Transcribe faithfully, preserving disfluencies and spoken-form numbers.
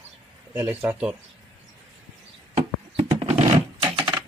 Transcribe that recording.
Электратор.